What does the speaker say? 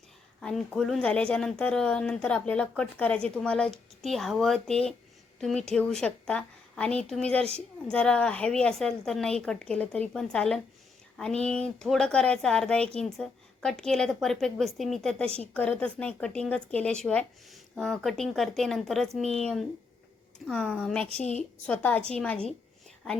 आणि खोलून झाल्याच्यानंतर नंतर आपल्याला कट करायचे. तुम्हाला किती हवं ते तुम्ही ठेवू शकता. आणि तुम्ही जर जरा हेवी असेल तर नाही कट केलं तरी पण चालेल. आणि थोडं करायचं, अर्धा एक इंच कट केलं तर परफेक्ट बसते. मी तर तशी करतच नाही, कटिंगच केल्याशिवाय. कटिंग करते नंतरच मी मॅक्सी स्वतःची माझी. आणि.